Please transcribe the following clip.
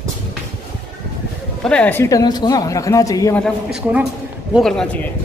पता है ऐसी टनल्स को ना रखना चाहिए, मतलब इसको ना वो करना चाहिए।